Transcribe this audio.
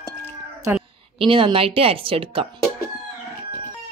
ഇനി നന്നായിട്ട് അരച്ചെടുക്കാം.